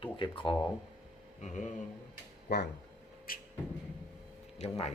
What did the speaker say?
ตู้เก็บของ กว้าง ยังใหม่